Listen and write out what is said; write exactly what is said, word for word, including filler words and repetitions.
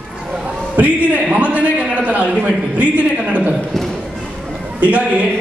ಪ್ರೀತಿನೇ, ಮಮತೆನೇ ಕನ್ನಡತನ, ಅಲ್ಟಿಮೇಟ್ಲಿ ಪ್ರೀತಿನೇ ಕನ್ನಡತನ. ಹೀಗಾಗಿ.